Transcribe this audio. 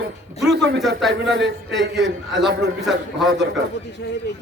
দ্রুত বিচার ট্রাইব্যুনালে এই লাভলুর বিচার হওয়া দরকার।